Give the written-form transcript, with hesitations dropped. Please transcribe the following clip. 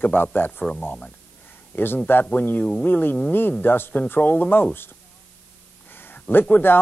About that for a moment. Isn't that when you really need dust control the most? Liquidow